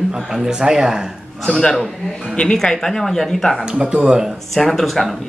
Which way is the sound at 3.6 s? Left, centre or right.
Right.